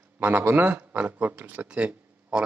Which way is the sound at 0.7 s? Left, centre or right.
Right.